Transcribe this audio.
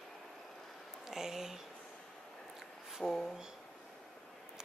A full.